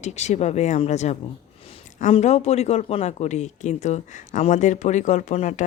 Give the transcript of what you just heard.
ঠিক সেভাবে আমরা যাব। আমরাও পরিকল্পনা করি, কিন্তু আমাদের পরিকল্পনাটা।